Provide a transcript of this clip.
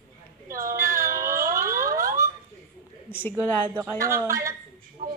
No. Sigurado kayo. Nakakalat.